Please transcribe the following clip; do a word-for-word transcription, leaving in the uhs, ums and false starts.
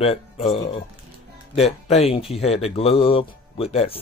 That uh, that thing she had, the glove with that.